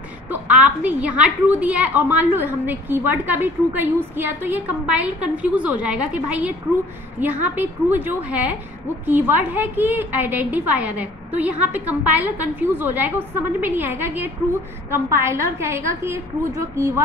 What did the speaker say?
तो आपने यहाँ ट्रू दिया है और मान लो हमने कीवर्ड का भी ट्रू का यूज़ किया तो ये कंपाइलर कंफ्यूज हो जाएगा कि भाई ये ट्रू, यहाँ पे ट्रू जो है वो कीवर्ड है कि आइडेंटिफायर है। तो यहाँ पे कंपाइलर कंफ्यूज हो जाएगा, उसे समझ में नहीं आएगा कि ये ट्रू, कंपाइलर कहेगा कि ये ट्रू जो कीवर्ड।